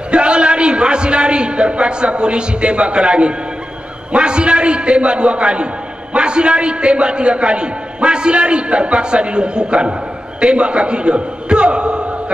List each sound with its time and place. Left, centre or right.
0.1 s a man's voice: right